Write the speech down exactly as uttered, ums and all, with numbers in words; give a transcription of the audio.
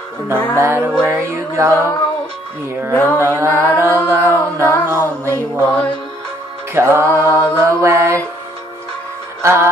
No matter where you go, you're not alone, I'm only one call away.